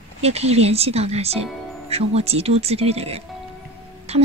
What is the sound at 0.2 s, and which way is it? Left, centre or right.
Speech, centre.